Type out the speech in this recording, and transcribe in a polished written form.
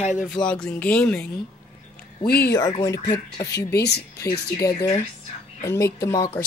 Tyler Vlogs and Gaming. We are going to put a few base plates together and make the MOC.